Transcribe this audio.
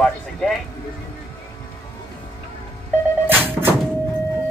Watch the gate.